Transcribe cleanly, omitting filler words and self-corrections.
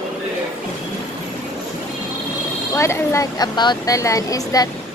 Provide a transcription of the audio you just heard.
What I like about Thailand is that